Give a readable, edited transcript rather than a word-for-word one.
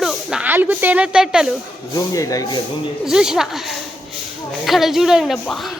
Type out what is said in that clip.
నాలుగు తేనె తట్టలు. జూమ్ చేయి, లైట్గా జూమ్ చేయి. చూసిన, ఇక్కడ చూడండి అబ్బా.